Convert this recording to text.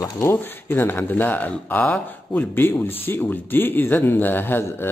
لاحظوا إذا عندنا ال A وال B وال C وال D. إذا هذا.